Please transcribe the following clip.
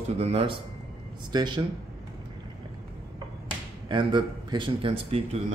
To the nurse station, and the patient can speak to the